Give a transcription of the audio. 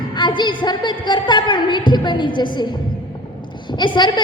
આજે શરબત કરતાં પણ મીઠી બની જશે. એ શરબત.